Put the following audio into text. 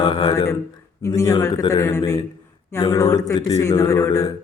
ആഹാരം ഇന്ന് ഞങ്ങൾക്ക് തരണമേ. ഞങ്ങളോട് തെറ്റ് ചെയ്യുന്നവരോട്.